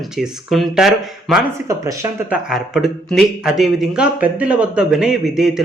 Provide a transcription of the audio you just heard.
చేసుకుంటారు. మానసిక ప్రశాంతత ఏర్పడుతుంది. అదేవిధంగా పెద్దల వద్ద వినయ విధేయతలు.